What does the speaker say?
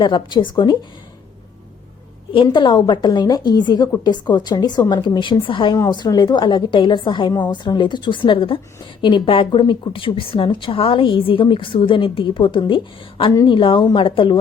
Rub చేసుకొని ఎంత లావు బట్టలనైనా ఈజీగా కుట్టేసుకోవచ్చండి. సో మనకి మిషన్ సహాయం అవసరం లేదు, అలాగే టైలర్ సహాయం అవసరం లేదు. చూస్తున్నారు కదా, నేను ఈ బ్యాగ్ కూడా మీకు కుట్టి చూపిస్తున్నాను. చాలా ఈజీగా మీకు సూది అనేది దిగిపోతుంది. అన్ని లావు మడతలు,